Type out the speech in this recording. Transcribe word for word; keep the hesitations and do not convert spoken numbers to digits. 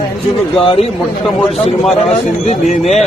అర్జున్ గారి మొట్టమొదటి సినిమా రాసింది నేనే.